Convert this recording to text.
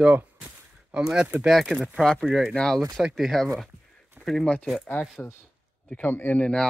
So I'm at the back of the property right now. It looks like they have a pretty much an access to come in and out.